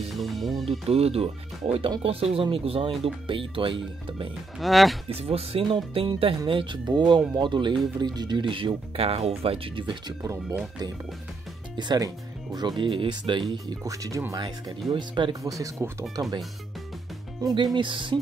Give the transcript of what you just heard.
No mundo todo. Ou então com seus amigos aí do peito aí também. E se você não tem internet boa, o modo livre de dirigir o carro vai te divertir por um bom tempo. E sério, eu joguei esse daí e curti demais, cara. E eu espero que vocês curtam também. Um game.